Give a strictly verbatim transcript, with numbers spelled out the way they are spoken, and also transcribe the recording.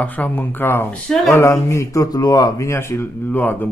Așa mâncau. Și ăla mic? Ăla mic tot lua, vinea și lua din.